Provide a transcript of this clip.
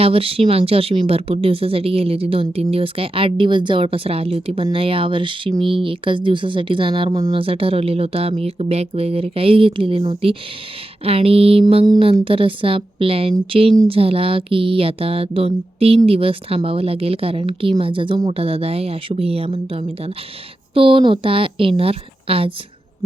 यावर्षी, मागच्या वर्षी मी भरपूर दिवसासाठी गेली होती, 2-3 दिवस काय 8 दिवस जवळपास राहिली होती. पण ना यावर्षी मी एकाच दिवसासाठी जाणार म्हणून असं ठरवलेलं होतं. आम्ही एक बॅग वगैरे काही घेतलेली नव्हती. आणि मग नंतर असा प्लॅन चेंज झाला की आता 2-3 दिवस थांबावं लागेल, कारण की माझा जो मोठा दादा आहे, आशू भैया म्हणतो आम्ही त्याला, तो नव्हता येणार आज.